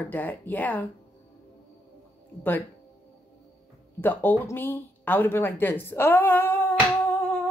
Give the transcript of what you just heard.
Debt, yeah. But the old me, I would have been like this. Oh!